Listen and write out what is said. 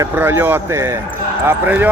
Прольоти. А прильоти.